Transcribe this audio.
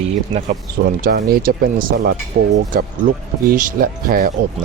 นะครับ ส่วนจานนี้จะเป็นสลัดปูกับลูกพีชและแพรอบ